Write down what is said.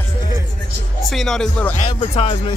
Seeing all this little advertisement.